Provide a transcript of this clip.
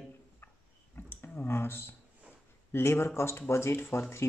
Labor cost budget for 3.